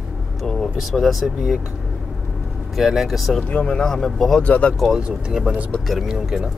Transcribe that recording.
तो इस वजह से भी एक कह लें कि सर्दियों में ना हमें बहुत ज़्यादा कॉल्स होती हैं बनिस्बत गर्मियों के ना।